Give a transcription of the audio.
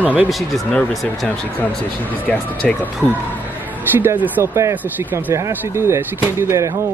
No, maybe she's just nervous every time she comes here. She just got to take a poop. She does it so fast when she comes here. How she do that? She can't do that at home.